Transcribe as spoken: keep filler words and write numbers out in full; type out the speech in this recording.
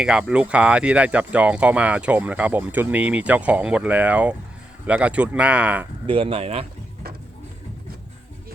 กับลูกค้าที่ได้จับจองเข้ามาชมนะครับผมชุดนี้มีเจ้าของหมดแล้ว แล้วก็ชุดหน้าเดือนไหนนะ